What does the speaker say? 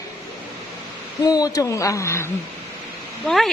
งูจงอาง ว้าย